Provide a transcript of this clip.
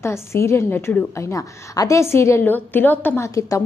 Serial నటుడు అయినా అదే సీరియల్లో తిలోత్తమకి.